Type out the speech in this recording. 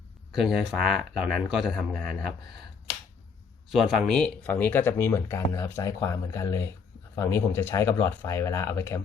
เครื่องใช้ไฟฟ้าเหล่านั้นก็จะทำงานนะครับ ส่วนฝั่งนี้ก็จะมีเหมือนกันนะครับ ซ้ายขวาเหมือนกันเลย ฝั่งนี้ผมจะใช้กับหลอดไฟเวลาเอาไปแคม